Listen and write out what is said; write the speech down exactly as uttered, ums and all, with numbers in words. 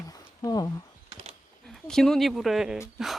어. 긴 옷 입으래.